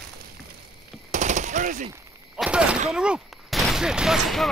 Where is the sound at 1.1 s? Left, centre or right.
Right.